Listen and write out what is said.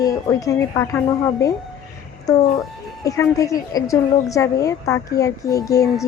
ওইখানে পাঠানো হবে। তো এখান থেকে একজন লোক যাবে, তাকে আর কি গেঞ্জি।